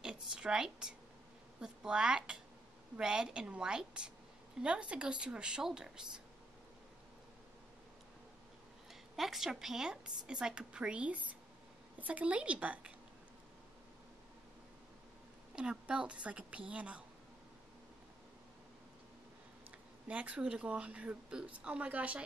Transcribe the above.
It's striped with black, red, and white. And notice it goes to her shoulders. Next, her pants is like capris. It's like a ladybug. And her belt is like a piano. Next, we're going to go on to her boots. Oh my gosh, I